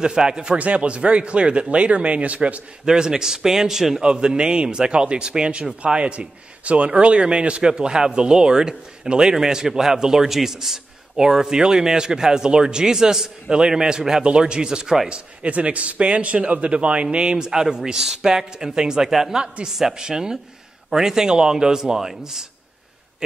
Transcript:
The fact that, for example, it's very clear that later manuscripts, there is an expansion of the names. I call it the expansion of piety. So an earlier manuscript will have the Lord, and a later manuscript will have the Lord Jesus. Or if the earlier manuscript has the Lord Jesus, the later manuscript will have the Lord Jesus Christ. It's an expansion of the divine names out of respect and things like that, not deception or anything along those lines.